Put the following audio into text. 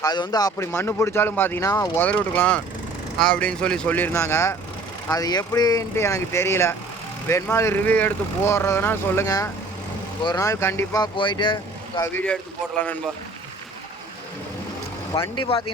அது வந்து அப்படி மண் பிடிச்சாலும் பார்த்தீங்கன்னா உதறி விட்டுக்கலாம் அப்படின்னு சொல்லியிருந்தாங்க. அது எப்படின்ட்டு எனக்கு தெரியல. வேணுமா அது ரிவ்யூ எடுத்து போடுறதுனா சொல்லுங்கள். ஒரு நாள் கண்டிப்பாக போயிட்டு வீடியோ எடுத்து போடலாம் நண்பா. வண்டி பார்த்தீங்கன்னா.